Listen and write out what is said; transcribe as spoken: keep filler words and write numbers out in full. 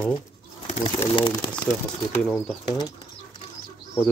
اهو ما شاء الله، ومحسيه حصوتين اهو تحتها.